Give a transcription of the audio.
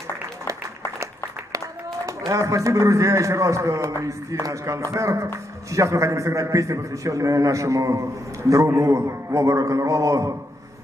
Да, спасибо, друзья, еще раз, что навестили наш концерт. Сейчас мы хотим сыграть песню, посвященную нашему другу Вове Рок-н-роллу.